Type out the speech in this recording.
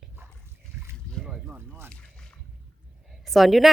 ลอยๆ นอนนอน สอนอยู่นา